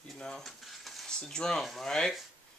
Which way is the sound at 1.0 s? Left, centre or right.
Centre.